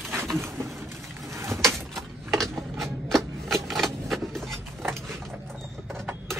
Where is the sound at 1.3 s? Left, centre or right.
Right.